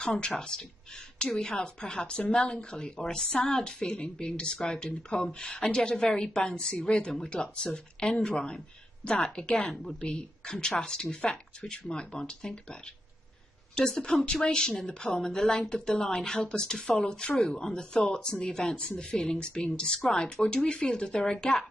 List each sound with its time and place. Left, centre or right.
0.3 s speech: centre
11.1 s speech: left
13.7 s speech: centre